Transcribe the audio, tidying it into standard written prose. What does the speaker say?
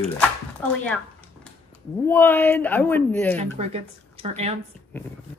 Do that. Oh yeah. What? I wouldn't. And crickets or ants.